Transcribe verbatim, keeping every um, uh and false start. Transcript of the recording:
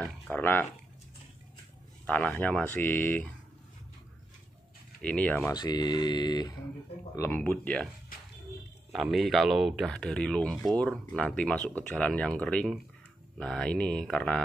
Karena tanahnya masih ini ya, masih lembut ya. Tapi kalau udah dari lumpur nanti masuk ke jalan yang kering, nah ini karena.